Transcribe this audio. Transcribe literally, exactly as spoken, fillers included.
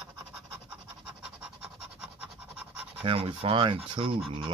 Can we find two?